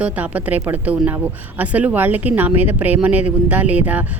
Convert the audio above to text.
తాపత్రయపడుతూ ఉన్నావు. అసలు వాళ్ళకి నా మీద ప్రేమ అనేది ఉందా లేదా?